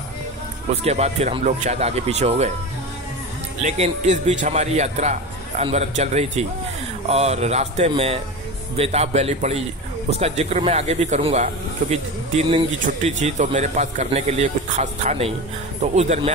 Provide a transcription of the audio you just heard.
उसके बाद फिर हम लोग शायद आगे पीछे हो गए। लेकिन इस बीच हमारी यात्रा अनवरत चल रही थी और रास्ते में बेताब वैली पड़ी। उसका जिक्र मैं आगे भी करूंगा क्योंकि 3 दिन की छुट्टी थी तो मेरे पास करने के लिए कुछ खास था नहीं। तो उस दरमियान।